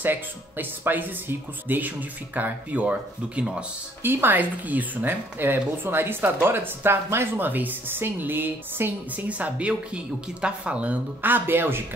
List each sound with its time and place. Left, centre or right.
0.0 s a woman's voice: right
4.0 s a woman's voice: right